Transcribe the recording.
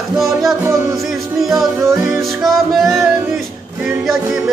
Χνάρια ακολουθείς μια ζωής χαμένης, Κυριακή.